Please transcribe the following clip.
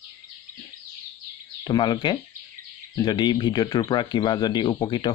তোমালোকে যদি ভিডিঅ'টোৰ পৰা কিবা যদি উপকৃত।